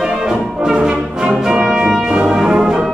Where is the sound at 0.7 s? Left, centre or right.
Centre.